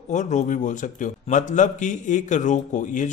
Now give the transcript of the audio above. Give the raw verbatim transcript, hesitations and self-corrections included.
और रो भी बोल सकते हो। मतलब कि एक रो को, ये।